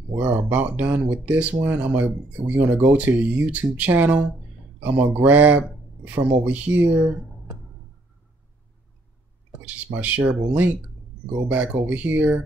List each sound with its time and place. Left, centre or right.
0.5 s speech: right
9.7 s speech: right